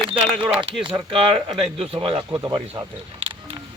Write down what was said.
ચિંતા ન કરો, આખી સરકાર અને હિન્દુ સમાજ આખો તમારી સાથે છે.